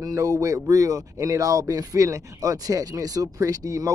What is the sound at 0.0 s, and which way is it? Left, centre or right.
Speech, right.